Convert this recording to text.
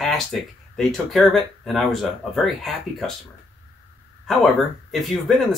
Fantastic. They took care of it, and I was a very happy customer. However, if you've been in the